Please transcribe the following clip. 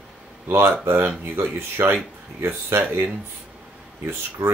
Lightburn, you got your shape, your settings, your screen.